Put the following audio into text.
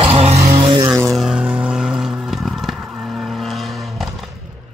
(no speech)